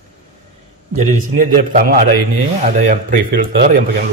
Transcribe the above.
Jadi di sini dia pertama ada ini, ada yang pre-filter yang bagian.